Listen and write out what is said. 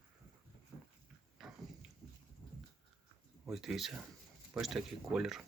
Ось дивіться, бачите, який колір.